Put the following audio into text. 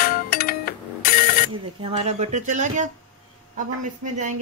ये देखिए हमारा बटर चला गया। अब हम इसमें जाएंगे।